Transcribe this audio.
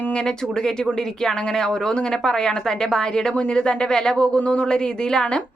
ഇങ്ങനെ ചൂട് കയറ്റിക്കൊണ്ടിരിക്കുകയാണ്. അങ്ങനെ ഓരോന്നിങ്ങനെ പറയാണ്, തന്റെ ഭാര്യയുടെ മുന്നിൽ തന്റെ വില പോകുന്നു എന്നുള്ള രീതിയിലാണ്.